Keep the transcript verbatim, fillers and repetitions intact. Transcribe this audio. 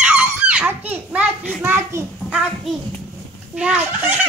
Mati, mati, mati, mati, mati.